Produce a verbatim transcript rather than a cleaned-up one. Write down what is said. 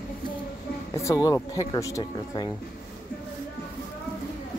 It's a little picker sticker thing.